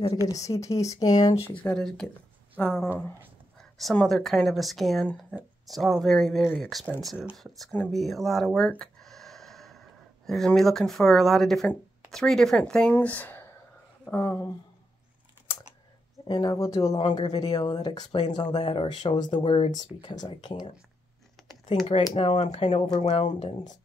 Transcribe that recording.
Got to get a CT scan. She's got to get some other kind of a scan. It's all very, very expensive. It's going to be a lot of work. They're going to be looking for a lot of different, three different things. And I will do a longer video that explains all that or shows the words because I can't think right now. I'm kind of overwhelmed and